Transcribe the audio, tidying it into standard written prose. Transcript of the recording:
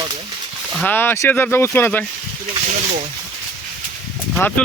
हा शेजारचा ऊस कोणाचा आहे? हा.